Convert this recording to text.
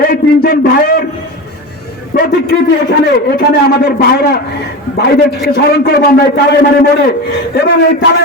এই তিনজন ভাইয়ের প্রতিকৃতি এখানে আমাদের ভাইদেরকে স্মরণ করবো আমরা এই তালাইমারি মোড়ে। এবং এই তালাই